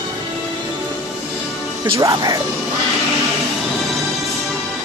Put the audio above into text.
There's Robert.